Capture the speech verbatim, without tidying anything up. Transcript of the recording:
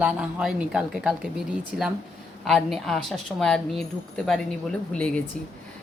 আনা হয়নি কালকে, কালকে বেরিয়েছিলাম আর আসার সময় আর নিয়ে ঢুকতে পারিনি বলে ভুলে গেছি।